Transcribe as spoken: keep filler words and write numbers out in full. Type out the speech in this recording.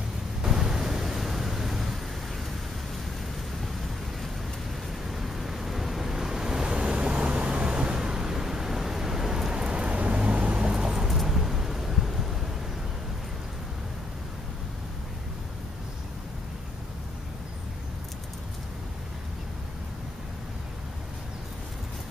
(no speech)